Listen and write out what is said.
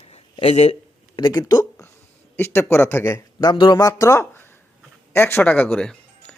এই যে এটা কিন্তু স্টেপ করা থাকে, দাম ধরো মাত্র 100 টাকা করে।